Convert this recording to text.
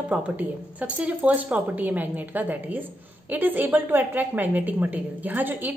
Property है, सबसे जो फर्स्ट प्रॉपर्टी है मैग्नेट का, that is it is able to attract magnetic material. यहाँ जो